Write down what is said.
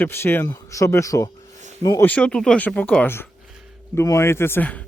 Шипшину, що би що. Ну, ось тут ще покажу. Думаєте, це.